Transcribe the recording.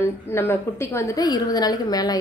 நம்ம குட்டிக்கு வந்துட்டு 20 நாளைக்கு மேலே.